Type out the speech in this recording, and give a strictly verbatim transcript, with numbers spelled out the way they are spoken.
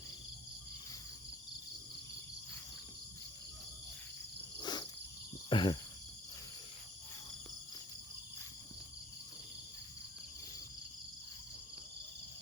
(no speech)